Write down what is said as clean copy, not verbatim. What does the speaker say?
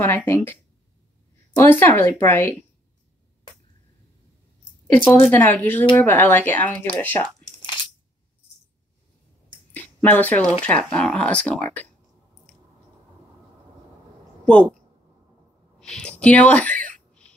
One, I think. Well, it's not really bright. It's bolder than I would usually wear, but I like it. I'm gonna give it a shot. My lips are a little chapped. I don't know how it's gonna work. Whoa. Do you know what?